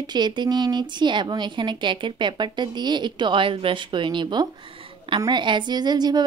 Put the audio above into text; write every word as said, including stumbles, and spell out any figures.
ট্রেতে নিয়ে নিচ্ছি এবং এখানে কেকের পেপারটা দিয়ে একটু অয়েল ব্রাশ করে নিব। আমরা অ্যাজ ইউজুয়াল যেভাবে।